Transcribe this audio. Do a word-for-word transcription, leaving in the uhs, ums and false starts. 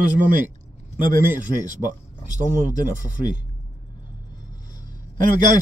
As my mate. Maybe mate's rates, but I'm still not doing it for free. Anyway guys.